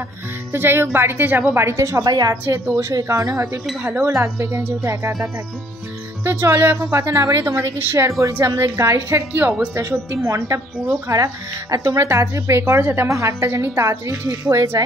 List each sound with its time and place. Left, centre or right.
0.5 s a woman's voice: right
2.0 s a woman's voice: right
2.4 s a woman's voice: right
2.8 s a woman's voice: right
6.8 s a woman's voice: right
9.3 s a woman's voice: right
9.8 s a woman's voice: right